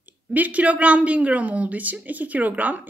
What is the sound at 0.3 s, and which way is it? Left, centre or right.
A woman's voice, right.